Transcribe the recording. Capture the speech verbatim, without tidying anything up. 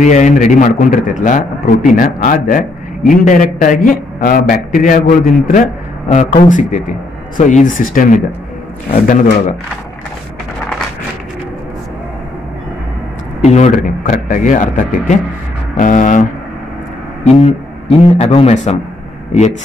ಏನು ready ಮಾಡ್ಕೊಂಡಿರ್ತೈತಲ್ಲ protein, ಅದ indirect ಆಗಿ ಬ್ಯಾಕ್ಟೀರಿಯಾಗಳದಿಂತ್ರ ಕೌ ಸಿಗ್ತೈತಿ. ಸೊ ಇದು ಸಿಸ್ಟಮ್ ಇದೆ ದನದೊಳಗೆ. ಇಲ್ಲಿ ನೋಡ್ರಿ ನೀವು ಕರೆಕ್ಟಾಗಿ ಅರ್ಥ ಆಗ್ತೈತಿ. ಇನ್ ಇನ್ ಅಬೋಮೆಸಮ್ ಎಚ್.